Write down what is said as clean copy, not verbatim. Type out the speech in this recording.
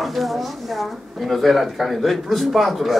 Da. Minus 2 radical din 2 plus 4.